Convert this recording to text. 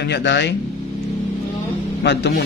Nya, day? Madto mo.